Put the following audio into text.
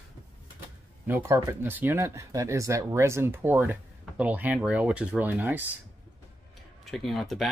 No carpet in this unit. That is that resin poured little handrail, which is really nice. Checking out the back.